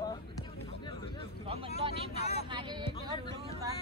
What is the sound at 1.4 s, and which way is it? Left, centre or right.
Vehicle, right.